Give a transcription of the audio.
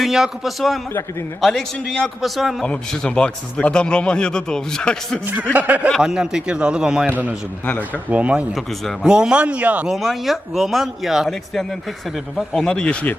Dünya Kupası var mı? Bir dakika dinle. Alex'in Dünya Kupası var mı? Ama bir şey söyleyeyim, bu haksızlık. Adam Romanya'da doğmuş, haksızlık. Annem Tekirdağlı, Romanya'dan özür dilerim. Ne alaka? Romanya. Çok özür dilerim. Romanya. Romanya. Romanya. Alex diyenlerin tek sebebi var. Onlar da yaşı.